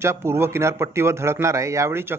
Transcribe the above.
पूर्व किनारपट्टीवर धडकणार आहे. यावेळी.